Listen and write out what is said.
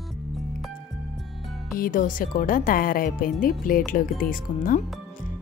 ఈ దోశ కూడా తయారైపోయింది. ప్లేట్లోకి తీసుకుందాం.